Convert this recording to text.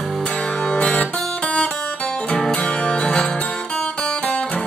(no speech)